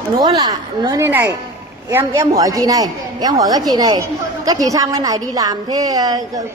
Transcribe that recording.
Nó là nó như này, em hỏi chị này, em hỏi các chị này, các chị sang bên này đi làm thế.